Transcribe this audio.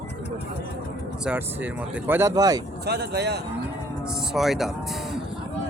জার্সির মধ্যে কয় দাঁত ভাই? 6 দাঁত ভাইয়া। 6 দাঁত।